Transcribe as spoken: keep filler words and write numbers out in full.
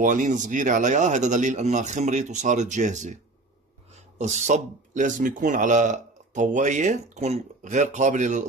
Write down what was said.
بوالين صغيرة عليها، هذا دليل انها خمرت وصارت جاهزة. الصب لازم يكون على طواية تكون غير قابلة.